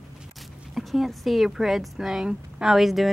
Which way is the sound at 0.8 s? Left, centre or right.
Centre.